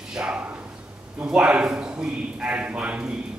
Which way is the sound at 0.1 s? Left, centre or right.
Centre.